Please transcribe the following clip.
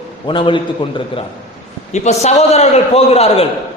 உணவளித்துக் கொண்டிருக்கிறார். இப்ப சகோதரர்கள் போகிறார்கள்.